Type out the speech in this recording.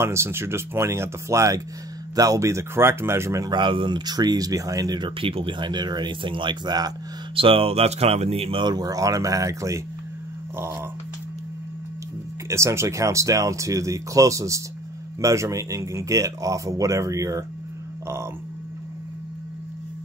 And since you're just pointing at the flag, that will be the correct measurement rather than the trees behind it or people behind it or anything like that. So that's kind of a neat mode where it automatically essentially counts down to the closest measurement you can get off of whatever your